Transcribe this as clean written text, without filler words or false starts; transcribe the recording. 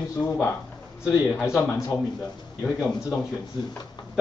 输入法是不是也还算蛮聪明的？也会给我们自动选字。